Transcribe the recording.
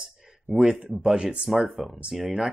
with budget smartphones. You know, you're not